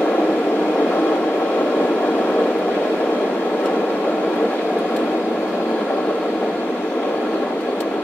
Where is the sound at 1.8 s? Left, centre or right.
Left.